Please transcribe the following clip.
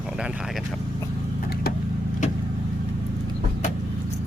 ของด้านท้ายกันครับ